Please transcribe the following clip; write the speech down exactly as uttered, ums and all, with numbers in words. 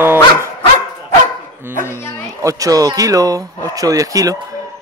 ocho kilos, ocho o diez kilos.